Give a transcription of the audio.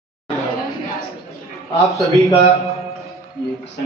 आप सभी का।